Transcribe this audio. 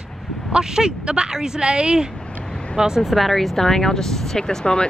Oh shoot, the battery's low. Well, since the battery's dying, I'll just take this moment.